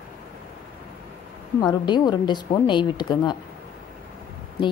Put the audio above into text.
மறுபடியும் ஒரு 2 ஸ்பூன் நெய் விட்டுக்குங்க.